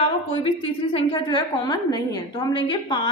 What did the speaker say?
अलावा कोई भी तीसरी संख्या जो है कॉमन नहीं है, तो हम लेंगे 5।